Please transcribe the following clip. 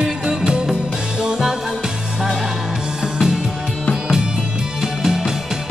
두고 떠나간 사람.